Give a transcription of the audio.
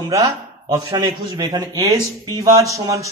তোমরা অপশানে খুঁজবে, এখানে এস পি বার সমান।